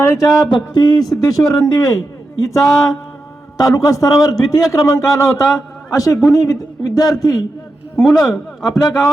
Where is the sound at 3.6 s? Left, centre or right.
Left.